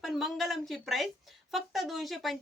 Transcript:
पण मंगलमची प्राइस फक्त 200.